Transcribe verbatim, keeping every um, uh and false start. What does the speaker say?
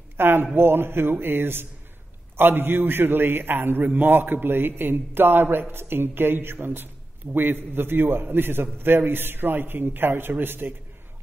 And one who is unusually and remarkably in direct engagement with the viewer. And this is a very striking characteristic.